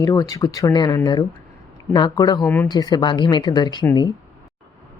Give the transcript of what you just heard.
మీరు వచ్చి కూర్చోండి అని అన్నారు. నాకు కూడా హోమం చేసే భాగ్యం అయితే దొరికింది.